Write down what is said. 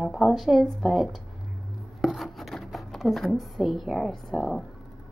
Polishes, but it doesn't say here, so.